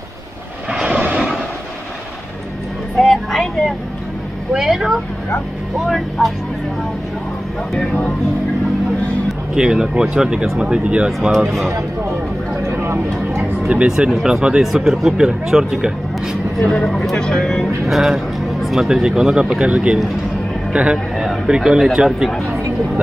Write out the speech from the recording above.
Eine Bueno und Кевин, такого чертика, смотрите, делать с мороженого. Тебе сегодня прям, смотри, супер-пупер чертика. Смотрите-ка, ну-ка покажи, Кевин. Прикольный чертик.